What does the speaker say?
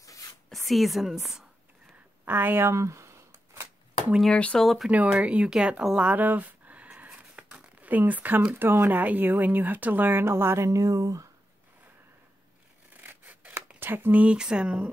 Seasons. When you're a solopreneur, you get a lot of things come thrown at you, and you have to learn a lot of new techniques and